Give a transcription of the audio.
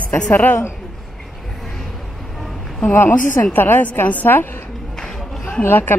Está cerrado. Nos vamos a sentar a descansar. La